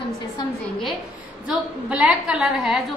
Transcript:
से समझेंगे। जो ब्लैक कलर है, जो